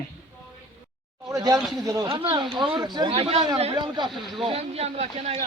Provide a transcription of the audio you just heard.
Oraya gelmişsiniz ya. Ama ağırlık seninki bu yanı, bu yanı kaptırıcı o.